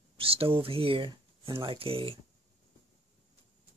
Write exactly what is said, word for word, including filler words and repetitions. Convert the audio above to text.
stove here and like a